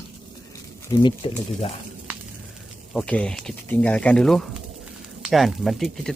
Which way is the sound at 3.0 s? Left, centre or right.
Centre.